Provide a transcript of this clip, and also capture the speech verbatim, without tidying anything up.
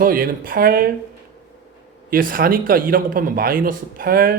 얘는 팔, 얘 사니까 이랑 곱하면 마이너스 팔.